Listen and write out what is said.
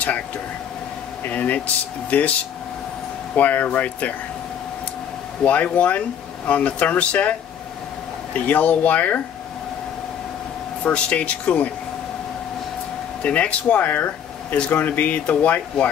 Tactor, and it's this wire right there. Y1 on the thermostat, the yellow wire, first stage cooling. The next wire is going to be the white wire.